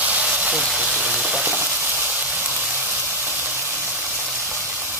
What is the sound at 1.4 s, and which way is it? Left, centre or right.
Frying, right.